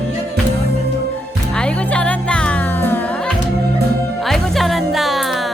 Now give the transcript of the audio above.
아이고 잘한다. 아이고 잘한다.